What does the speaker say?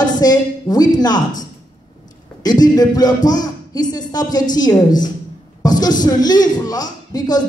Said, "Weep not." Il dit ne pleure pas. He said, "Stop your tears." Parce que ce livre-là, Because